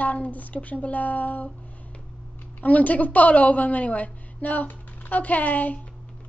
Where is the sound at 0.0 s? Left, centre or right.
Left.